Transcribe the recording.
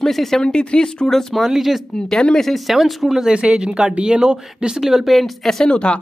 में से 73 स्टूडेंट्स, मान लीजिए 10 में से 7 स्टूडेंट्स ऐसे हैं जिनका DNO district level पे SNO था।